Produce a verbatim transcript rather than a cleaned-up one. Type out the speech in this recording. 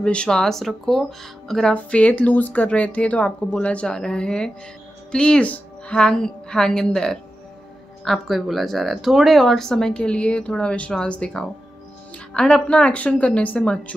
विश्वास रखो। अगर आप फेथ लूज कर रहे थे तो आपको बोला जा रहा है please hang hang in there। आपको ये बोला जा रहा है थोड़े और समय के लिए थोड़ा विश्वास दिखाओ एंड अपना एक्शन करने से मत चूको।